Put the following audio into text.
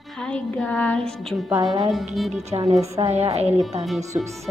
Hai guys, jumpa lagi di channel saya Elitani Sukses.